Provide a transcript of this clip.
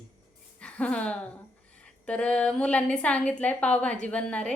तर मुलांनी सांगितलंय पावभाजी बनणार आहे.